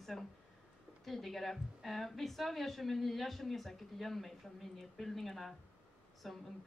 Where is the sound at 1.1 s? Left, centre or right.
Centre.